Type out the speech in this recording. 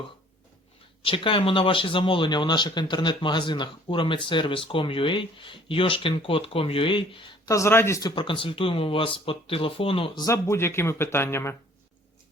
Чекаємо на ваші замовлення у наших інтернет-магазинах uramedservice.com.ua, yoshkinkot.com.ua та з радістю проконсультуємо вас по телефону за будь-якими питаннями.